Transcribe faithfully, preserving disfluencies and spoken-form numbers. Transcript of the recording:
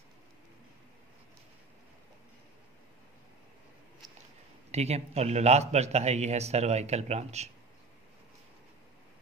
ठीक है, और लास्ट बचता है ये है सर्वाइकल ब्रांच।